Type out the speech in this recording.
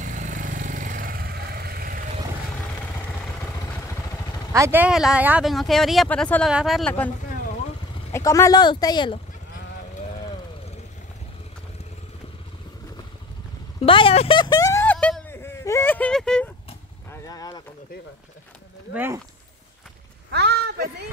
Ay, déjela llave en aquella orilla para solo agarrarla cuando... Ay, coma lodo usted, hielo. Vaya. Ya la conocí. ¿Ves? Ah, pues sí.